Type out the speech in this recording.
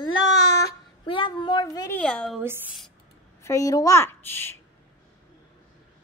La, we have more videos for you to watch.